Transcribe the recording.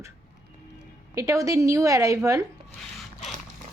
এটা ওদের new arrival.